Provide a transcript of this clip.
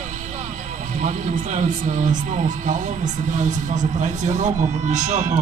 Автомобили выстраиваются снова в колонны, собираются тоже пройти ромбом. Еще одно.